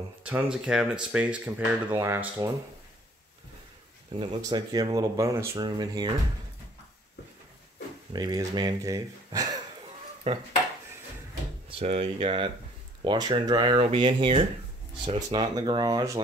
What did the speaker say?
Tons of cabinet space compared to the last one. And it looks like you have a little bonus room in here. Maybe his man cave. So you got washer and dryer will be in here. So it's not in the garage.